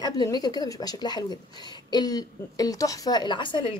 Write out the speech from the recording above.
قبل الميك اب كده بيبقى شكلها حلو جدا. التحفة العسل.